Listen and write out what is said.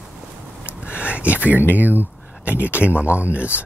If you're new and you came along this